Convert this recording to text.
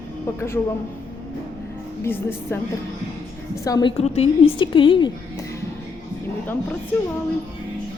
Покажу вам бізнес-центр. Самий крутий в місті Києві. І ми там працювали.